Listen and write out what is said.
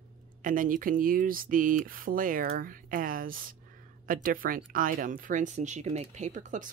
And then you can use the flare as a different item. For instance, you can make paper clips.